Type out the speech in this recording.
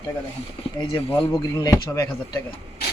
টাকা দেখেন, এই যে Volvo green line সব 1000 টাকা।